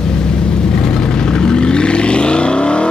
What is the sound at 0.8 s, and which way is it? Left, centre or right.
Vehicle, left.